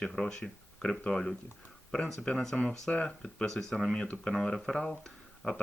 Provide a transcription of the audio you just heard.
Гроші в криптовалюті. В принципі, на цьому все. Підписуйся на мій YouTube канал Реферал. А